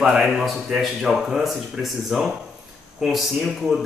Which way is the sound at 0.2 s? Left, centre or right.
Centre.